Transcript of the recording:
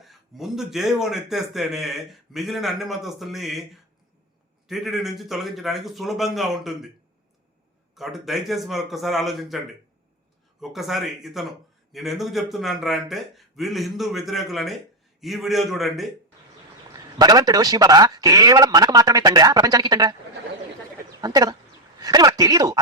ముందు జేఓని ఎత్తేస్తేనే మిగిలిన అన్ని మతస్థుల్ని టీటీడీ నుంచి తొలగించడానికి సులభంగా ఉంటుంది. కాబట్టి దయచేసి మరొక్కసారి ఆలోచించండి. ఒక్కసారి ఇతను నేను ఎందుకు చెప్తున్నాను రా అంటే వీళ్ళు హిందూ వ్యతిరేకులని ఈ వీడియో చూడండి. భగవంతుడు శివబాబా కేవలం మనకు మాత్రమే తండ్రా, ప్రపంచానికి తండ్రా? అంతే కదా. కానీ వాళ్ళకి తెలియదు.